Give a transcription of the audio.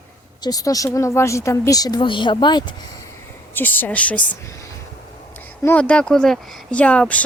Через те, що воно важить там більше 2 гігабайт чи ще щось. Ну, а деколи я.